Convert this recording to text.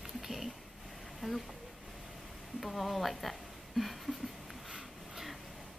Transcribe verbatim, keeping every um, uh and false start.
Okay, I look bald like that.